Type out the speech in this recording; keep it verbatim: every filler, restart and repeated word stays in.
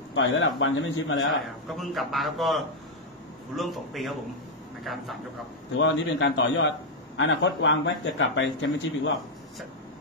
ต่อยระดับ ONE Championship มาแล้ว ใช่ครับก็เพิ่งกลับมาครับก็ ร่วมสองปีครับผมในการสามยกครับ ถือว่าวันนี้เป็นการต่อยอด อนาคตวางไว้จะกลับไปแชมเปี้ยนชิพอีกรอบ